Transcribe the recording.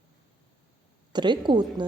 Трикутник.